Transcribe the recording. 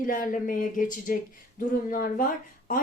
İlerlemeye geçecek durumlar var.